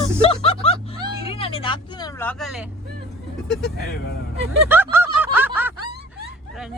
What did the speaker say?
ಇರಿ, ನಾನು ಇದು ಹಾಕ್ತೀನಿ ನನ್ನ ವ್ಲಾಗಲ್ಲಿ.